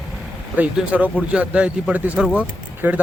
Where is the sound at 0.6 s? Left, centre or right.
Right.